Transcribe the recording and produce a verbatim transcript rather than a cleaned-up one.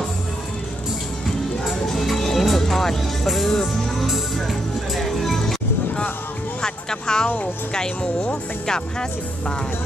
อันนี้หมูทอดปลื้ม แล้วก็ผัดกะเพราไก่หมูเป็นกับห้าสิบบาท